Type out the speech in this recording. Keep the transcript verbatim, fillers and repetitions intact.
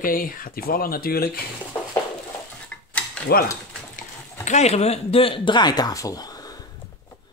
Oké, gaat die vallen natuurlijk. Voilà. Krijgen we de draaitafel.